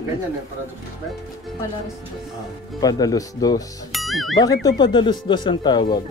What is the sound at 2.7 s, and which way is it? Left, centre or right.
Speech, centre.